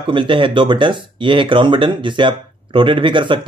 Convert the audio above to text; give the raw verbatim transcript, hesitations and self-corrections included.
आपको मिलते हैं दो बटन। ये है क्राउन बटन जिसे आप रोटेट भी कर सकते।